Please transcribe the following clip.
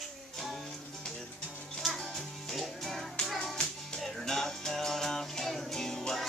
Better not pout, I'm telling you why.